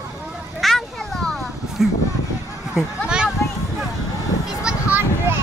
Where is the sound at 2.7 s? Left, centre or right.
Centre.